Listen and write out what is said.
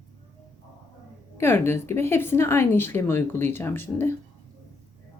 Gördüğünüz gibi hepsine aynı işlemi uygulayacağım şimdi.